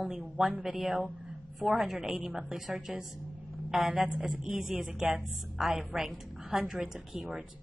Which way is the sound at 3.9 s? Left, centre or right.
Right.